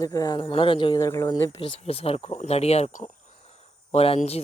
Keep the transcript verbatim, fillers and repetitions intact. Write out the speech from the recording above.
அந்த மனோரஞ்சிதம் இதழ்கள் வந்து பெருசு பெருசாக இருக்கும், தடியாக இருக்கும். ஒரு அஞ்சு.